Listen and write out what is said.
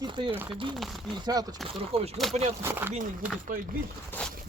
Ті кабінники, 50-очки, 40-очки. Ну, понятно, що кабінник буде стоїть більше.